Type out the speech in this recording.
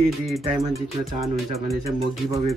यदि डायमन्ड जित्न चाहनुहुन्छ भने चाहिँ म गिभ अवे।